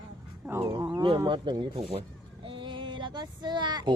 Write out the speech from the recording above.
อ๋อ เนี่ยมัดอย่างนี้ถูกไหม เอแล้วก็เสื้อ